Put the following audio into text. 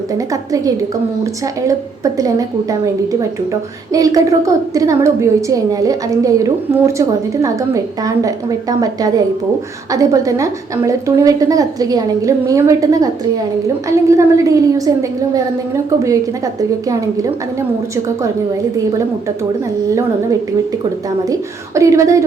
തന്നെ കത്രികയുടെയൊക്കെ മൂർച്ച എളുപ്പത്തിൽ തന്നെ കൂട്ടാൻ വേണ്ടിയിട്ട് പറ്റും കേട്ടോ. നെയിൽ കട്ടറൊക്കെ ഒത്തിരി നമ്മൾ ഉപയോഗിച്ച് കഴിഞ്ഞാൽ അതിന്റെ ഒരു മൂർച്ച കുറഞ്ഞിട്ട് നഖം വെട്ടാൻ പറ്റാതെ ആയി പോകും. അതേപോലെ തന്നെ നമ്മൾ തുണി വെട്ടുന്ന കത്രികയാണെങ്കിലും മീൻ വെട്ടുന്ന കത്രികയാണെങ്കിലും അല്ലെങ്കിൽ നമ്മൾ ഡെയിലി യൂസ് എന്തെങ്കിലും വേറെ എന്തെങ്കിലുമൊക്കെ ഉപയോഗിക്കുന്ന കത്രികയൊക്കെ ആണെങ്കിലും അതിന്റെ മൂർച്ചയൊക്കെ കുറഞ്ഞു പോയാൽ ഇതേപോലെ മുട്ടത്തോട് നല്ലോണം ഒന്ന് വെട്ടി വെട്ടി കൊടുത്താൽ മതി. ഒരു 20